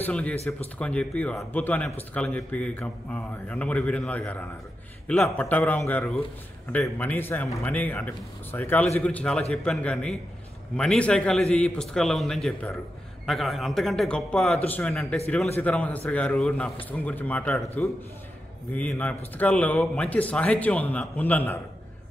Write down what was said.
చేసే పుస్తకం అని చెప్పి, అద్భుతమైన పుస్తకాలు అని చెప్పి యండమూరి వీరేంద్రనాథ్ గారు అన్నారు. ఇలా పట్టాభిరామ్ గారు అంటే మనీ అంటే సైకాలజీ గురించి చాలా చెప్పాను, కానీ మనీ సైకాలజీ ఈ పుస్తకాల్లో ఉందని చెప్పారు. నాకు అంతకంటే గొప్ప అదృష్టం ఏంటంటే సిరివెన్నెల సీతారామ శాస్త్రి గారు నా పుస్తకం గురించి మాట్లాడుతూ ఈ నా పుస్తకాల్లో మంచి సాహిత్యం ఉందన్నారు.